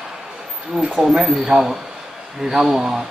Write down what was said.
သူတို့ခေါ်မဲ့အနေထားပေါ့အနေထားပေါ်မှာ။